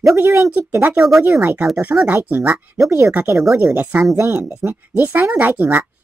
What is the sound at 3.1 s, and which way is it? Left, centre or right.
Speech, right.